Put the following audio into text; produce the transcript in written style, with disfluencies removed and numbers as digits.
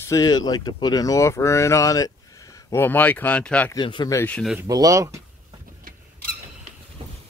See it, like to put an offer in on it. Well, my contact information is below.